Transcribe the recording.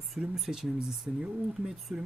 Sürümü seçmemiz isteniyor. Ultimate sürümü.